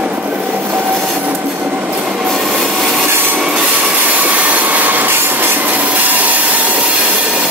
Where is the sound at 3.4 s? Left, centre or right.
Centre.